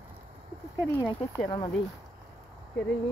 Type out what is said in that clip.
Che carine, questi erano dei fiorellini.